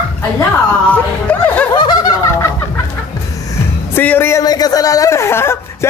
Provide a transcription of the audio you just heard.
Ala! Si Yurian may kasalanan ha? Siya.